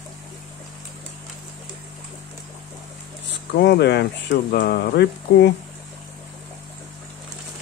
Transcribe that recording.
Складываем сюда рыбку.